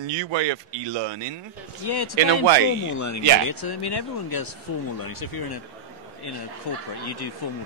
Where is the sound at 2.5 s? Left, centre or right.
Right.